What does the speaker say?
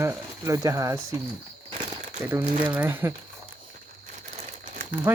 เราจะหาสิ่ง จากตรงนี้ได้ไหม ไม่